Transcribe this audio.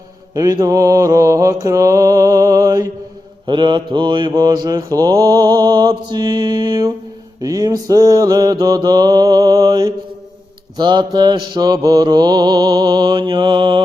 від ворога край. Рятуй, Боже, хлопців, їм сили додай, за те, що боронять.